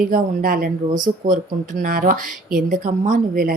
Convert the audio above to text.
ఉండాలని రోజు కోరుకుంటున్నారు. ఎందుకమ్మా నువ్వు ఇలా?